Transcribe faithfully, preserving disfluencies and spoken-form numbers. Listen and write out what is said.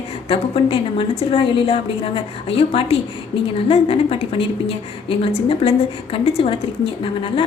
தப்பு பண்ணிட்டேன், என்னை மன்னிச்சிடுறா எழிலா அப்படிங்கிறாங்க. ஐயோ பாட்டி, நீங்கள் நல்லது தானே பாட்டி பண்ணியிருப்பீங்க, எங்களை சின்ன பிள்ளைந்து கண்டித்து வளர்த்துருக்கீங்க, நாங்கள் நல்லா.